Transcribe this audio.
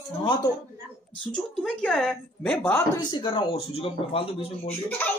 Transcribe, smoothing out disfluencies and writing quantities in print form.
हाँ तो सुजुका तुम्हें क्या है, मैं बात तो इससे कर रहा हूँ और सुजुका फालतू बीच में बोल रही है।